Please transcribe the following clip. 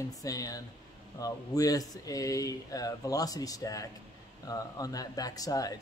Fan with a velocity stack on that back side.